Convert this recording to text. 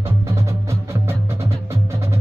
(no speech)